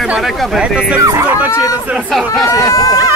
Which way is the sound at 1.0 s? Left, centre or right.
Right.